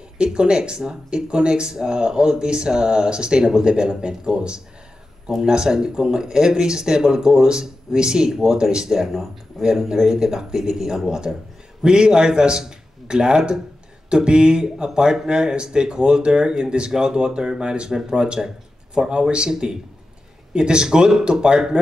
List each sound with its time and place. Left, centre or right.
0.2 s a man's voice: right